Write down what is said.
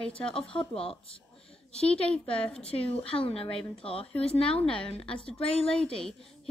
Of Hogwarts. She gave birth to Helena Ravenclaw, who is now known as the Grey Lady.